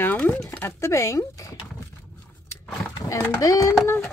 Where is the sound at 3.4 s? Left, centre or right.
Left.